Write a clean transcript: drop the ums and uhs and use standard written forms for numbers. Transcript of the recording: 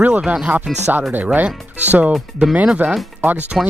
Real event happens Saturday, right? So the main event, August